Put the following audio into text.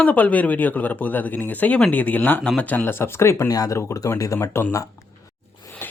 பல்வேறு வீடியோக்கள் வரப்போகுது. அதுக்கு நீங்கள் செய்ய வேண்டியது எல்லாம் நம்ம சேனலை சப்ஸ்கிரைப் பண்ணி ஆதரவு கொடுக்க வேண்டியது மட்டும்தான்.